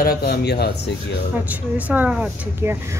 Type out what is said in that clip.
सारा काम ये हाथ से किया हुआ। अच्छा, ये सारा हाथ से किया है।